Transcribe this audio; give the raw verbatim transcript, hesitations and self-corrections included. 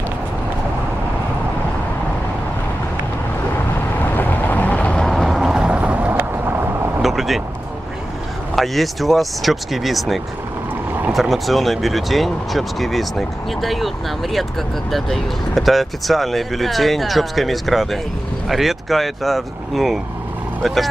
Добрый день. А есть у вас Чопский вестник? Информационный бюллетень «Чопский вестник». Не дают нам, редко когда дают. Это официальный бюллетень да, Чопской міськради. Мэрии. А редко это, ну, это.